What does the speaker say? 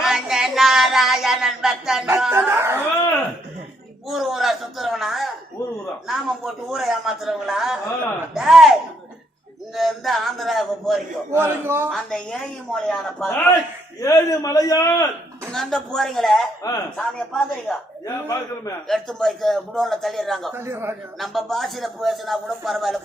அந்த நாராயணன் பக்தன். ஊர் ஊரா சுத்துறவனா? ஊர் ஊரா. நாமம் போட்டு ஊரை ஏமாத்துறவங்களா? டேய், இங்க இருந்து ஆந்திராவுக்கு போறீங்க. போறீங்க. அந்த ஏழு மலையான பாக்க. ஏய், ஏழு மலையான். இங்க இருந்து போறீங்களே, சாமியை பாக்குறீங்க. ஏன் பாக்குறமே? எடுத்து போய் குடோன்ல தள்ளிடுறாங்க. தள்ளிடுறாங்க. நம்ம பாஷையில பேசினா கூட பரவாயில்ல.